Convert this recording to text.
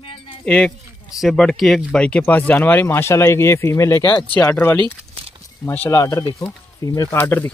एक से बढ़ के एक भाई के पास जानवर है माशाल्लाह। एक ये फीमेल लेके आया अच्छे आर्डर वाली माशाल्लाह। आर्डर देखो, फीमेल का आर्डर दिखा।